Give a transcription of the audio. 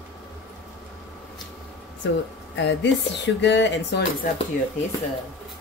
So this sugar and salt is up to your taste.